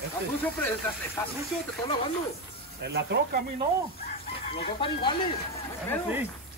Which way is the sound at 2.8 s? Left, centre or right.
Right.